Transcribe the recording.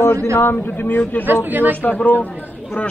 Δυνάμει του Τιμίου και Ζωοποιού Σταυρού.